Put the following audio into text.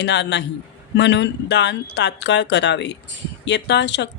येणार नाही. म्हणून दान तात्काळ करावे. यथाशक्ती.